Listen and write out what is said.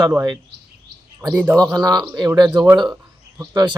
चालू आहेत आणि दवाखाना एवढ्या जवळ फक्त.